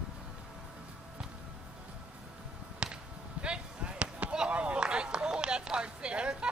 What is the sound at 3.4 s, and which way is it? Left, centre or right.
Basketball bounce, right.